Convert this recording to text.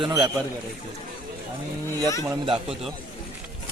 जण व्यापार करायचे. आणि या तुम्हाला मी दाखवतो.